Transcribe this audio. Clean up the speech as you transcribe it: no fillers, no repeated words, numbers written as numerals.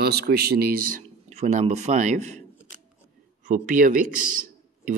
Last question is for number 5. For p of x, if